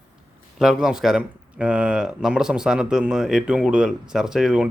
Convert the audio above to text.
എല്ലാവർക്കും നമസ്കാരം. നമ്മുടെ സംസ്ഥാനത്ത് ഇന്ന് ഏറ്റവും കൂടുതൽ ചർച്ച ചെയ്തുകൊണ്ട്.